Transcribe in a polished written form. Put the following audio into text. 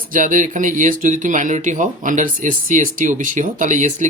যাদের এখানে ইয়েস, যদি তুমি মাইনরিটি হও, under SC, ST, OBC হও, তাহলে ইয়েস।